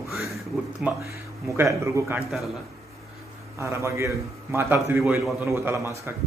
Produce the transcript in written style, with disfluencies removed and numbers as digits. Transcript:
ಉತ್ತಮ. ಮುಖ ಎಲ್ರಿಗೂ ಕಾಣ್ತಾ ಇರಲ್ಲ, ಆರಾಮಾಗಿ ಮಾತಾಡ್ತಿದೀವೋ ಇಲ್ವೋ ಅಂತಲೂ ಗೊತ್ತಲ್ಲ ಮಾಸ್ಕ್ ಹಾಕಿ.